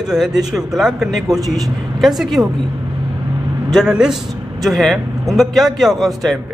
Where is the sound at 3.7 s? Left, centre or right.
Centre.